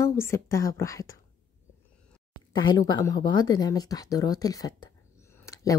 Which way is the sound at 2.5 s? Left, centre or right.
Centre.